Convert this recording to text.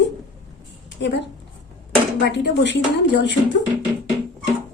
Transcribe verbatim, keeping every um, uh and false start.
এবার বাটিটা বসিয়ে দিলাম জল শুদ্ধ।